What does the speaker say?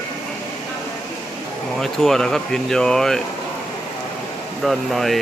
มองให้ทั่วนะครับหินย้อย ด้านใน